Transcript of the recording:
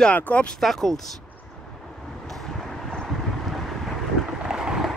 Obstacles.